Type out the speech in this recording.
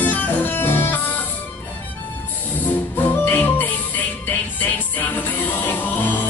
They.